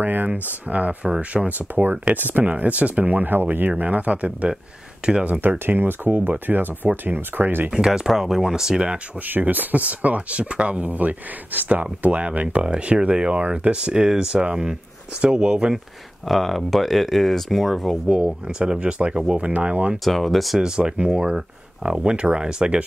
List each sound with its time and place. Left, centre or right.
0.0 s speech: right; by 5.2 s centre
5.4 s speech: right
7.7 s speech: centre
9.3 s speech: right; by 15.7 s centre
16.3 s speech: centre
18.0 s speech: right
20.1 s speech: centre
20.6 s speech: centre